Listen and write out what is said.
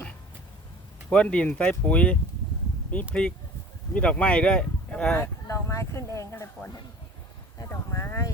พรวนดินใส่ปุ๋ย มีพริก มีดอกไม้ด้วย ดอกไม้ ดอกไม้ขึ้นเองก็เลยพรวนให้ดอกไม้